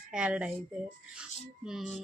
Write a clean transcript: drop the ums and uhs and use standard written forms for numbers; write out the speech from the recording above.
Hair dye ಇದೆ.